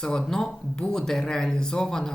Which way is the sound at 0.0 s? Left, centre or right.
Centre.